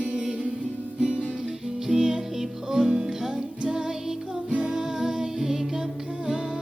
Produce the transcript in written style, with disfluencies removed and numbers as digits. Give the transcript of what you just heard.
เคลียร์ให้พ้นทางใจของอ้ายกับเขา